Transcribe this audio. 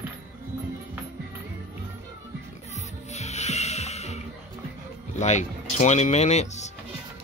Like 20 minutes.